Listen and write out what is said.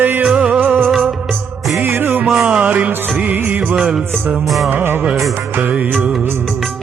തിരുമാറിൽ ശ്രീവത്സമാവട്ടയോ.